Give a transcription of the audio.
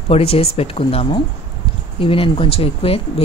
పొడి చేసి పెట్టుకుందాము. ఇవి నేను కొంచెం ఎక్కువే.